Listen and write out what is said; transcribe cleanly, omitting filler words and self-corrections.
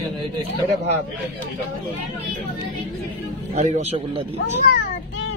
এটা ভাত আর এই রসগোল্লা দিয়েছে।